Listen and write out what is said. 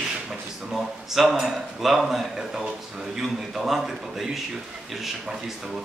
Шахматисты. Но самое главное — это вот юные таланты, подающие шахматисты. Вот.